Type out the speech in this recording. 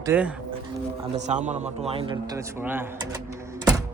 அந்த சாமானை மட்டும் வாங்கிட்டு வந்துட்டுன்னு வச்சுக்கோங்களேன்.